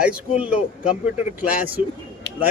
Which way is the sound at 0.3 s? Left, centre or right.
Centre.